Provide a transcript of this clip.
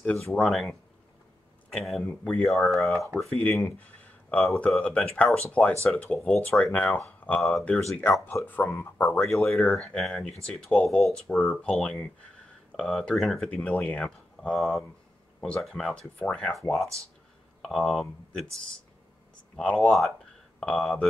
Is running, and we're feeding with a bench power supply. It's set at 12 volts right now. There's the output from our regulator, and you can see at 12 volts we're pulling 350 milliamp. What does that come out to? 4.5 watts. It's not a lot.